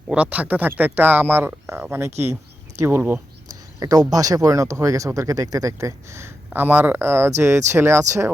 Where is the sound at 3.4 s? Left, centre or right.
Right.